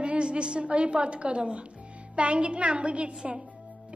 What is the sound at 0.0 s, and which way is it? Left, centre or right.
A woman's voice, right.